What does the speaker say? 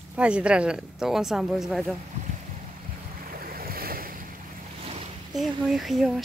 Pazi, Dražen, to on sam бы извадил. Ey, quyosh.